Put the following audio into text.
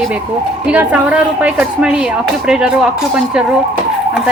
ಬೇಕು. ಈಗ ಸಾವಿರಾರು ರೂಪಾಯಿ ಖರ್ಚು ಮಾಡಿ ಆಕ್ಯುಪ್ರೆಷರು, ಆಕ್ಯುಪಂಚರು ಅಂತ.